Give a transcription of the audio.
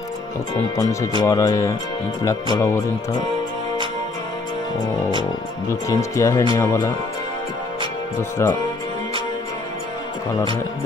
और कंपनी से जो आ रहा है ब्लैक वाला ओरिंग था, और जो चेंज किया है नया वाला दूसरा कलर है।